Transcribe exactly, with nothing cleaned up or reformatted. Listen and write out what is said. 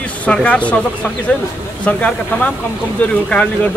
सरकार सजग छ कि छैन? सरकारका तमाम कम कमजोरीहरूको कारणले गर्दा।